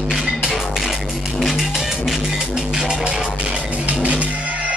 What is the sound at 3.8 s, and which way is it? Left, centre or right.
Music, right.